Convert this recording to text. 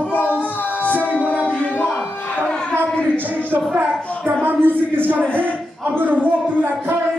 Say whatever you want, but it's not going to change the fact that my music is going to hit. I'm going to walk through that curtain.